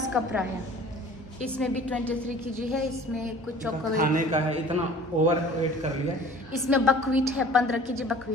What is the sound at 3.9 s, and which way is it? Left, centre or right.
A man's voice, right.